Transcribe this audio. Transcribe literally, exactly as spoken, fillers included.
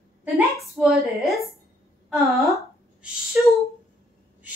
The next word is a shoe.